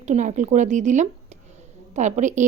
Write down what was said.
একটু নারকেল কোড়া দিয়ে দিলাম। তারপরে।